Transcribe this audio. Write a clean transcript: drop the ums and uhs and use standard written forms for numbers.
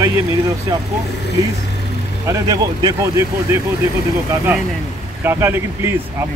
ये मेरी तरफ से आपको, प्लीज। अरे देखो देखो देखो देखो देखो देखो काका, नहीं, नहीं, नहीं। काका, लेकिन प्लीज आप।